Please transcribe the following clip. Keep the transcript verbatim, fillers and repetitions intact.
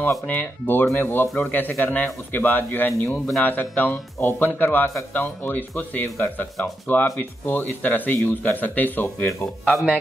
हूँ अपने बोर्ड में, वो अपलोड कैसे करना है। उसके बाद जो है न्यू बना सकता हूँ, ओपन करवा सकता हूँ और इसको सेव कर सकता हूँ। तो आप इसको इस तरह से यूज कर सकते हैं इस सॉफ्टवेयर को। अब मैं।